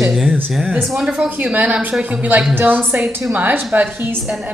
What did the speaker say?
Years, yeah. This wonderful human, I'm sure he'll be like, don't say too much, but he's an